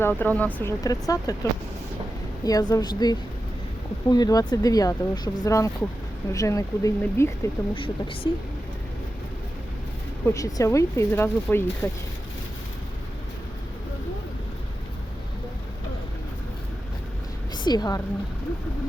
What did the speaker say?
Завтра у нас вже 30, то я завжди купую 29-го, щоб зранку вже нікуди не бігти, тому що таксі. Хочеться вийти і зразу поїхати. Всі гарні.